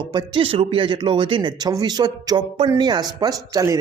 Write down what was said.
25 રૂપિયા જેટલો વધીને 2654ની આસપાસ ચાલી.